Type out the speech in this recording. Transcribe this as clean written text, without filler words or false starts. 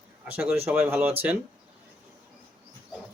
আশা করি সবাই ভালো আছেন।